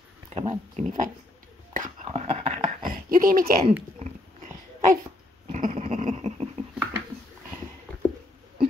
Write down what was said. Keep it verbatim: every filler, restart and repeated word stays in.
Come on, give me five. You gave me ten. Five.